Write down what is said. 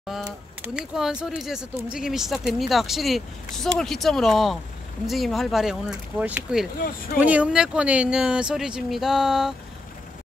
군위권 소류지에서 또 움직임이 시작됩니다. 확실히 추석을 기점으로 움직임이 활발해. 오늘 9월 19일 군위 읍내권에 있는 소류지입니다.